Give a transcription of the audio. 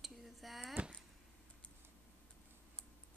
Do that.